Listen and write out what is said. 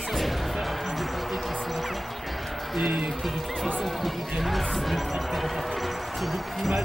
Ça, c'est pour faire à plus de portée que sénateur et que de toute façon, Claudio Dianos ne tractera pas. C'est beaucoup plus mal.